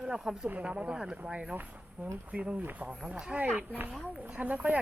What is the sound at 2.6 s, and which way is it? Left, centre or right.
Speech, right.